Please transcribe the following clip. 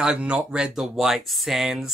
I've not read The White Sands.